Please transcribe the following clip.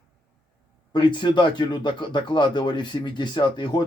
Председателю докладывали в 70-й год.